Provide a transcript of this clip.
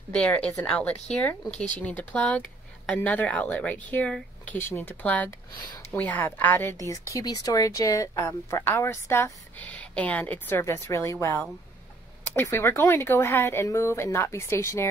There is an outlet here in case you need to plug. Another outlet right here in case you need to plug. We have added these cubie storage for our stuff, and it served us really well. If we were going to go ahead and move and not be stationary,